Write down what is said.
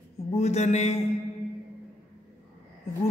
બુધ અને ગુરુ.